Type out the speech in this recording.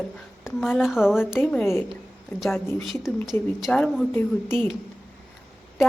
तुम्हाला हवं ते मिळेल. ज्या दिवशी तुमचे विचार मोठे होतील, त्या.